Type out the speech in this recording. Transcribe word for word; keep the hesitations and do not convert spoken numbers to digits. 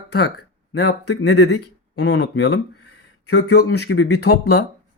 Tak. Ne yaptık? Ne dedik? Onu unutmayalım. Kök yokmuş gibi bir topla.